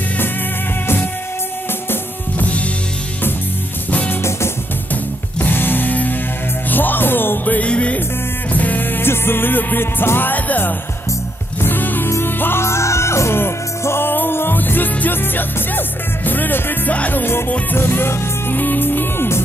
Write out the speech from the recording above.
Hold on, baby, just a little bit tighter. Oh, hold on, just a little bit tighter one more time now.